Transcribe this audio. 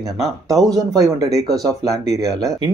1500 acres of land ஏரியால.